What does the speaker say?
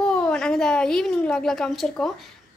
நாங்கள் இந்த ஈவினிங் vlogல காமிச்சிருக்கோம்.